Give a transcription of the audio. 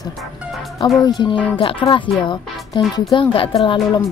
Apa ini nggak keras ya, dan juga nggak terlalu lembek.